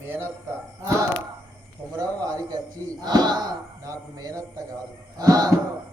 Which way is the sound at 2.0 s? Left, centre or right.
Right.